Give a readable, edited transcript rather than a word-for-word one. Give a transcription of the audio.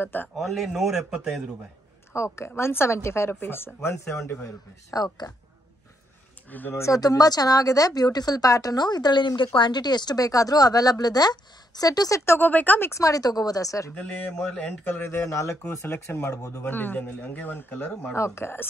Only 175 ರೂಪಾಯಿ. Okay, 175 rupees. 175 rupees. Okay. ಇದು ನೋಡಿ. ಸೊ ತುಂಬಾ ಚೆನ್ನಾಗಿದೆ, ಬ್ಯೂಟಿಫುಲ್ ಪ್ಯಾಟರ್ನು. ಇದರಲ್ಲಿ ನಿಮಗೆ ಕ್ವಾಂಟಿಟಿ ಎಷ್ಟು ಬೇಕಾದರೂ ಅವೈಲಬಲ್ ಇದೆ. Set to set ತಗೋಬೇಕಾ, ಮಿಕ್ಸ್ ಮಾಡಿ ತಗೋಬೋದಾ ಸರ್? ಇದರಲ್ಲಿ ಮೊದಲು ಎಂಟು ಕಲರ್ ಇದೆ, ನಾಲ್ಕು ಸೆಲೆಕ್ಷನ್ ಮಾಡಬಹುದು ಒಂದ್ ಡಿಸೈನ್ ಅಲ್ಲಿ, ಹಂಗೆ ಒಂದ್ ಕಲರ್ ಮಾಡಬಹುದು. ಓಕೆ.